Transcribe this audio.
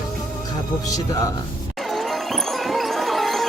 가봅시다.